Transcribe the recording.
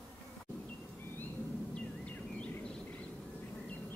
(no speech)